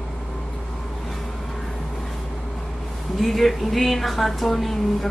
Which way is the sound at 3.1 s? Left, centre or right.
Centre.